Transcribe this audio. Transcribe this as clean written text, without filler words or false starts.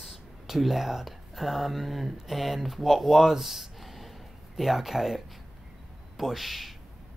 too loud. And what was the archaic bush?